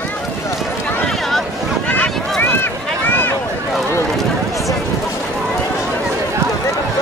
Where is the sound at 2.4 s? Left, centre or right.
Left.